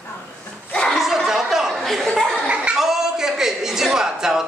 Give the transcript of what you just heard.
你说找到了。OK，一句话找。